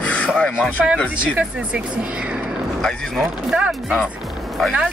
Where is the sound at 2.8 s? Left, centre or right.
Centre.